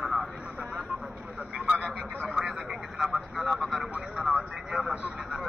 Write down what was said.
Vifaa vya keki, sufuria za keki zinapatikana hapa. Karibuni sana wateja. Mashine za.